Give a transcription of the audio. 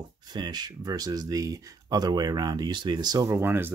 finish versus the other way around. It used to be the silver one is